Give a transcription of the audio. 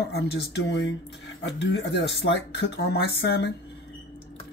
I did a slight cook on my salmon.